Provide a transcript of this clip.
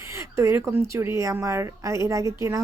তো এরকম চুড়ি আমার এর আগে কেনা।